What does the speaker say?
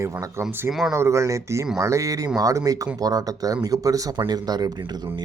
வணக்கம். சீமான் அவர்கள் நேத்தி மலையேறி மாடு மேய்க்கும் போராட்டத்தை மிக பெருசாக பண்ணியிருந்தார் அப்படின்றது ஒன்று.